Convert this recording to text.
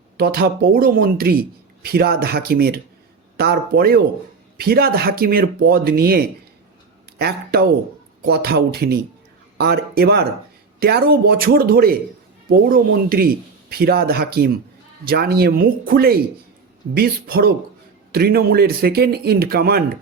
তথা পৌরমন্ত্রী ফিরহাদ হাকিমের। তারপরেও ফিরহাদ হাকিমের পদ নিয়ে একটাও কথা উঠেনি। আর এবার 13 বছর ধরে পৌরমন্ত্রী ফিরহাদ হাকিম জানিয়ে মুখ খুলেই বিস্ফোরক তৃণমূলের second in command.